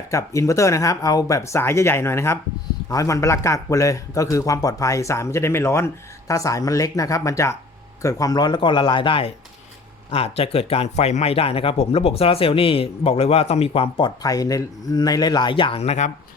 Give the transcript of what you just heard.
กับอินเวอร์เตอร์นะครับ เอาแบบสายใหญ่ๆหน่อยนะครับ เอาให้มันบลักกักไปเลย ก็คือความปลอดภัยสายมันจะได้ไม่ร้อน ถ้าสายมันเล็กนะครับ มันจะเกิดความร้อนแล้วก็ละลายได้ อาจจะเกิดการไฟไหม้ได้นะครับผมระบบโซลาร์เซลล์นี่บอกเลยว่าต้องมีความปลอดภัยในหลาย ๆ อย่างนะครับ